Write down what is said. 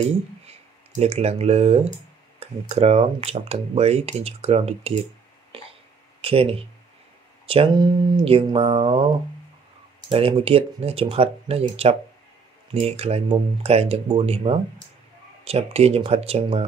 លើកឡើងលើខាងក្រោមចាប់ទាំង3ទាញចុះក្រោមតិចទៀត។ OK នេះអញ្ចឹងយើងមកដល់នេះមួយទៀតណាចំហិតណាយើងចាប់នេះកន្លែងមុំកែងទាំង4នេះមកចាប់ទាញចំហិតចឹងមក។